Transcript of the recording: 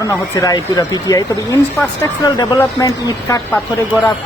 হচ্ছে রায়পুরা পিটিআই। তবে infrastructural development, ইট কাঠ পাথরে গড়া।